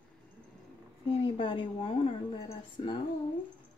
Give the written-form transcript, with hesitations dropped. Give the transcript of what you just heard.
If anybody want her, let us know.